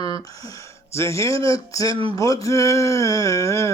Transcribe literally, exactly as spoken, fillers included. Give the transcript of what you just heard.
Zehir ettin bu dünyayı.